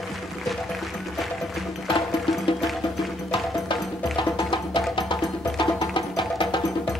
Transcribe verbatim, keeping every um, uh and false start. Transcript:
(no speech)